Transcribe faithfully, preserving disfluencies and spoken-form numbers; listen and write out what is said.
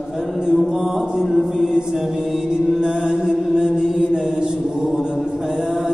فليقاتل في سبيل الله الذين يشرون الحياة.